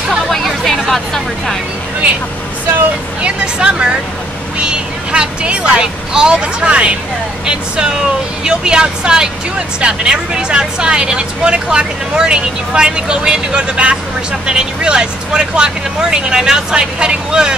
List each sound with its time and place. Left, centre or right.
0.1 s hubbub: centre
0.7 s speech: centre
3.2 s speech: centre